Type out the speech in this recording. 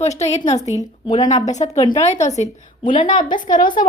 स्पष्ट येत नसतील, मुलांना अभ्यासात कंटाळा येत असेल, मुलांना अभ्यास करावासा.